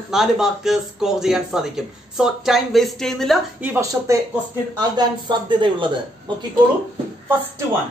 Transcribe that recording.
4 mark score ചെയ്യാൻ സാധിക്കും. So time waste ചെയ്യുന്നില്ല. ഈ വർഷത്തെ ക്വസ്റ്റ്യൻ ആകാൻ സാധ്യതയുള്ളത് നോക്കിക്കോളൂ. First one.